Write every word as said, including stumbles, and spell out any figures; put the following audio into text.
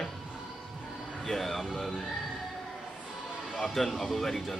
Yeah, I'm. Um, I've done. I've already done.